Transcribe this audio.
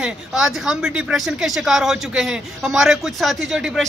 आज हम भी डिप्रेशन के शिकार हो चुके हैं। हमारे कुछ साथी जो डिप्रेशन।